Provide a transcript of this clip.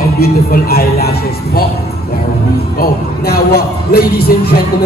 And beautiful eyelashes po. There we go. Now, ladies and gentlemen,